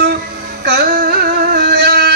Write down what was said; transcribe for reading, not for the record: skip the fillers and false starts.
ಕಲ್ಯಾಣ.